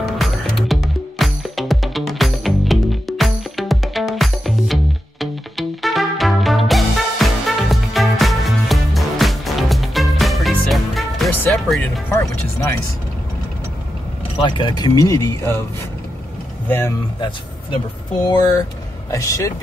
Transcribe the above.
Pretty separated. They're separated apart, which is nice. It's like a community of them. That's number 4. I should